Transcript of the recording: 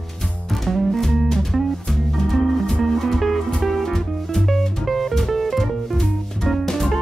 (no speech)